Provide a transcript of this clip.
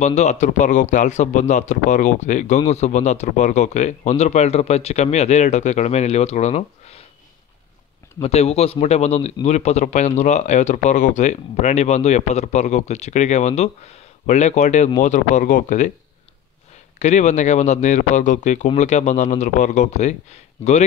ಬಂದು 10 ರೂಪಾಯಿವರೆಗೂ ಹೋಗ್ತದೆ. ಹಲಸೊಪ್ಪು ಬಂದು 10 ರೂಪಾಯಿವರೆಗೂ ಹೋಗ್ತದೆ. ಗೋಂಗೂರು ಸೊಪ್ಪು ಬಂದು 10 ರೂಪಾಯಿವರೆಗೂ ಹೋಗ್ತದೆ. 1 ರೂಪಾಯಿ 2 ರೂಪಾಯಿ ಹೆಚ್ಚು ಕಮ್ಮಿ ಅದೇ ರೇಟ್ ಹೋಗ್ತದೆ, ಕಡಿಮೆ ಏನಿಲ್ಲ ಇವತ್ತು ಕೂಡ. ಮತ್ತು ಹೂಕೋಸು ಮೂಟೆ ಬಂದು 120 ರೂಪಾಯಿಂದ 150 ರೂಪಾಯಿವರೆಗೂ ಹೋಗ್ತದೆ. ಬಟಾಣಿ ಬಂದು 70 ರೂಪಾಯಿವರೆಗೂ ಹೋಗ್ತದೆ. ಚಿಕ್ಕಡಿಗೆ ಬಂದು ಒಳ್ಳೆ ಕ್ವಾಲಿಟಿ 30 ರೂಪಾಯಿವರೆಗೂ ಹೋಗ್ತದೆ. ಕರಿ ಬದನೆಕಾಯಿ ಬಂದು 15 ರೂಪಾಯಿವರೆಗೂ ಹೋಗ್ತದೆ. ಕುಂಬಳಕಾಯಿ ಬಂದು 11 ರೂಪಾಯಿವರೆಗೂ ಹೋಗ್ತದೆ. ಗೌರಿ.